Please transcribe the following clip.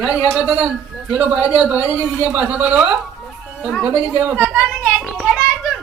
રિહા કરતા હતા ને, પેલો ભરાઈ દે, ભરાઈ દેજે, બીજા પાછા કરો હો. તમે ગમે તે બે. કાકાનું નેટી હેડો અર્જુન.